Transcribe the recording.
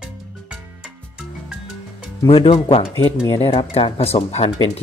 เมื่อด้วงกว่างเพศเมียได้รับการผสมพันธุ์เป็นท